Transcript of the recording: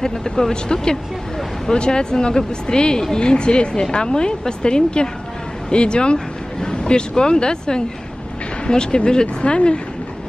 На такой вот штуке получается намного быстрее и интереснее. А мы по старинке идем пешком, да, Соня? Мышка бежит с нами.